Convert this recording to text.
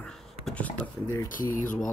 Put your stuff in there, keys, wallet.